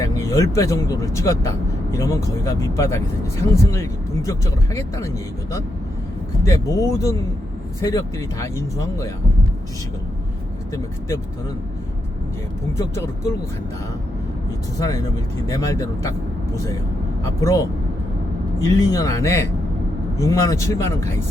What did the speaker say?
10배 정도를 찍었다. 이러면 거기가 밑바닥에서 이제 상승을 본격적으로 하겠다는 얘기거든. 근데 모든 세력들이 다 인수한 거야, 주식을. 그 때문에 그때부터는 이제 본격적으로 끌고 간다. 이 두산 에너빌리티 내 말대로 딱 보세요. 앞으로 1, 2년 안에 6만원, 7만원 가 있어.